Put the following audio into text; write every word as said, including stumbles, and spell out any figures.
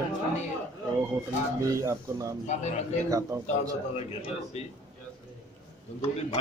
वो होटल भी आपको नाम दिखाता हूँ कौन सा है।